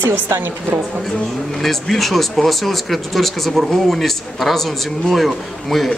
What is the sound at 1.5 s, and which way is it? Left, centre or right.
Speech, centre.